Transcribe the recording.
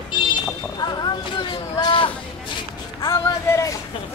আলহামদুলিল্লাহ আমাদের।